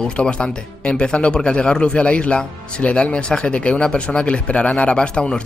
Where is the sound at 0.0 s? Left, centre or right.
Centre.